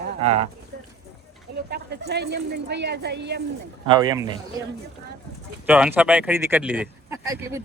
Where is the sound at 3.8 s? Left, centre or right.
Centre.